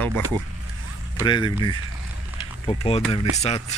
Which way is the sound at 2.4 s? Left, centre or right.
Centre.